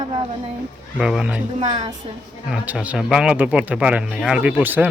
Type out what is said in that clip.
বাবা নাই। বাবা নাই, শুধু মা আছে। আচ্ছা আচ্ছা, বাংলা তো পড়তে পারেন নাই, আরবি পড়ছেন?